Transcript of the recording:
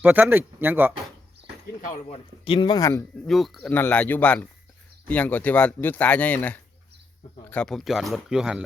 บ่ทันได้หยังก็ กินข้าวแล้วบ่นี่ กินบางหันอยู่นั่นล่ะอยู่บ้านที่หยังก็ที่ว่าอยู่ตาใหญ่นะ ครับผมจอดรถอยู่หัน